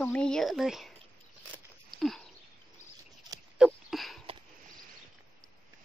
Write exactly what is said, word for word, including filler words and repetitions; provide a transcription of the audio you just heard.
ตรงนี้เยอะเลย